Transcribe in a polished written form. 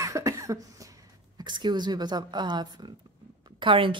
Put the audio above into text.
Excuse me, but I've currently.